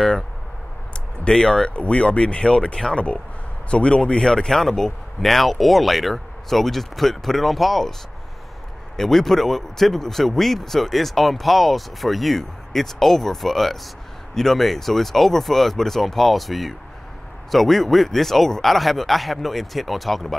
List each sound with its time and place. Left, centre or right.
1.2 s speech: centre
1.7 s speech: left
4.5 s speech: centre
8.9 s speech: centre